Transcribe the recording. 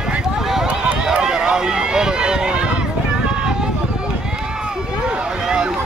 Y'all got all these other.